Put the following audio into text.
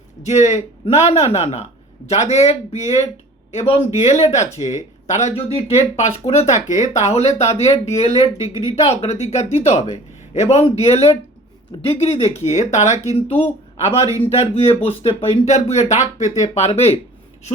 যে না না না না, যাদের বিএড এবং ডিএলএড আছে তারা যদি টেট পাস করে থাকে তাহলে তাদের ডিএলএড ডিগ্রিটা অগ্রাধিকার দিতে হবে এবং ডিএলএড ডিগ্রি দেখিয়ে তারা কিন্তু আবার ইন্টারভিউয়ে ডাক পেতে পারবে।